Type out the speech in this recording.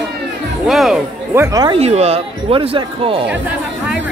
Whoa, what are you up? What is that called?